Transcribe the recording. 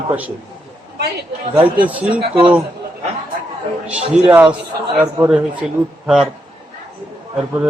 পাশে যাইতেছি তো সিরাজ, তারপরে হয়েছে লুৎফার, তারপরে।